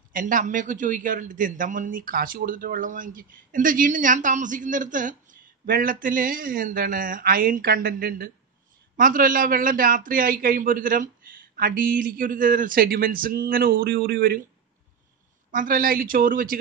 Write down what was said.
എൻ്റെ അമ്മയൊക്കെ ചോദിക്കാറുണ്ട്, ഇത് എന്താ മോനെ നീ കാശ് കൊടുത്തിട്ട് വെള്ളം വാങ്ങിക്കുക എന്താ ചെയ്യുന്നത്? ഞാൻ താമസിക്കുന്നിടത്ത് വെള്ളത്തിൽ എന്താണ് അയൺ കണ്ടന്റ് ഉണ്ട്. മാത്രമല്ല വെള്ളം രാത്രിയായി കഴിയുമ്പോൾ ഒരു തരം അടിയിലേക്ക് ഒരു തരം സെഡിമെൻറ്റ്സ് ഇങ്ങനെ ഊറി ഊറി വരും. മാത്രമല്ല അതിൽ ചോറ് വെച്ച്.